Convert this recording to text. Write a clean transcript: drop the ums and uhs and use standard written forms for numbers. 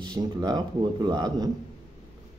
5 lá pro outro lado, né?